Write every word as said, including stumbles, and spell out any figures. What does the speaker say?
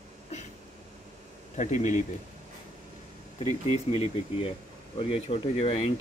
Thirty मिली पे, तीस मिली पे की है। और ये छोटे जो है।